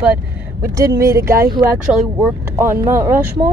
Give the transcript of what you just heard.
But we did meet a guy who actually worked on Mount Rushmore.